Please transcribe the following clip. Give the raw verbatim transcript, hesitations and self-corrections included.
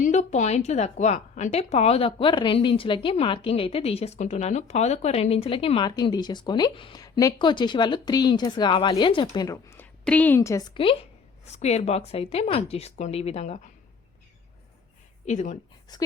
రెండు పాయింట్లు తక్కువ అంటే పావు తక్కువ రెండు ఇంచులకి మార్కింగ్ అయితే తీసేసుకుంటున్నాను. పావు తక్కువ రెండు ఇంచులకి మార్కింగ్ తీసేసుకొని నెక్ వచ్చేసి వాళ్ళు త్రీ ఇంచెస్ కావాలి అని చెప్పిండ్రు. త్రీ ఇంచెస్కి స్క్వేర్ బాక్స్ అయితే మార్క్ చేసుకోండి ఈ విధంగా. ఇదిగోండి.